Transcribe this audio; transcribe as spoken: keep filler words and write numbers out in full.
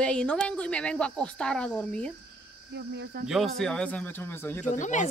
Y no vengo y me vengo a acostar a dormir. Dios mío, santo. Yo sí, a veces me echo mi sueñito. Yo no me